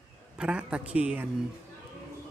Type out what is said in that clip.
พระตะเคียน